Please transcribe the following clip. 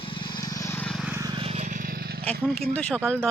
এখন কিন্তু সকাল।